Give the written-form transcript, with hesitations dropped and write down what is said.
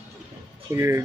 ये।